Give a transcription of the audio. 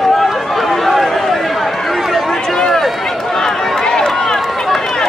Here we go, Richard!